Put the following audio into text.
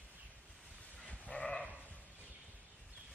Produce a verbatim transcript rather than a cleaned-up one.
(no speech)